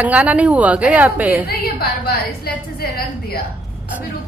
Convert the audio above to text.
टंगाना नहीं हुआ क्या यहाँ पे? गिर रही है बार बार, इसलिए अच्छे से रख दिया। अभी।